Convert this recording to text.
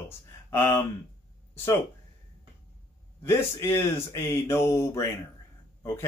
So this is a no-brainer. Okay.